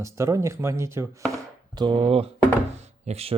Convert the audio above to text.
Сторонніх магнітів, то якщо